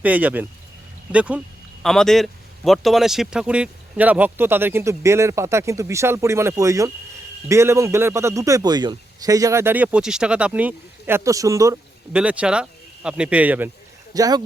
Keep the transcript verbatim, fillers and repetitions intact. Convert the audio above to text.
পেয়ে যাবেন। দেখুন, আমাদের বর্তমানে শিব ঠাকুরের যারা ভক্ত তাদের কিন্তু বেলের পাতা কিন্তু বিশাল পরিমাণে প্রয়োজন। বেল এবং বেলের পাতা দুটোই প্রয়োজন। সেই জায়গায় দাঁড়িয়ে পঁচিশ টাকাতে আপনি এত সুন্দর বেলের চারা আপনি পেয়ে যাবেন। যাই হোক।